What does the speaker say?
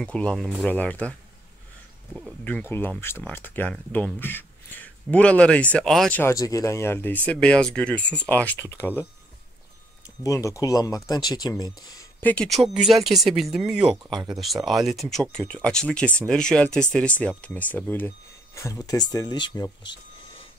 Kullandım buralarda. Dün kullanmıştım artık, yani donmuş. Buralara ise ağaç ağaca gelen yerde ise beyaz görüyorsunuz, ağaç tutkalı. Bunu da kullanmaktan çekinmeyin. Peki çok güzel kesebildim mi? Yok arkadaşlar. Aletim çok kötü. Açılı kesimleri şu el testeresiyle yaptım mesela böyle. Bu testereyle iş mi yapılır?